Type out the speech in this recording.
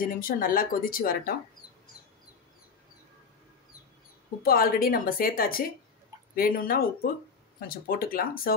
நிமிஷம் நல்லா கொதிச்சு வரட்டும். உப்பு ஆல்ரெடி நம்ம சேர்த்தாச்சு, வேணும்னா உப்பு கொஞ்சம் போட்டுக்கலாம். சர்வ்.